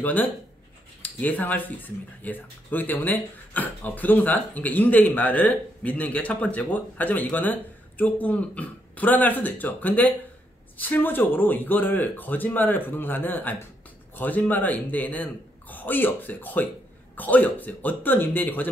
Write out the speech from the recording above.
이거는 예상할 수 있습니다. 예상. 그렇기 때문에 부동산, 그러니까 임대인 말을 믿는 게 첫 번째고, 하지만 이거는 조금 불안할 수도 있죠. 근데 실무적으로 이거를 거짓말할 부동산은, 아니, 거짓말할 임대인은 거의 없어요. 거의 없어요. 어떤 임대인이